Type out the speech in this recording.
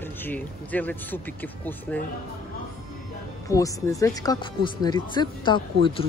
Делать супики вкусные. Постные. Знаете, как вкусно. Рецепт такой, друзья.